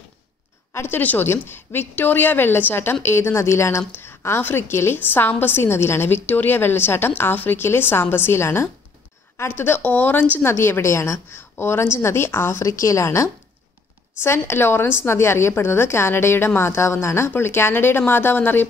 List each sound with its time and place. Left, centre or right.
0.7 s a woman's voice: left
11.3 s a woman's voice: left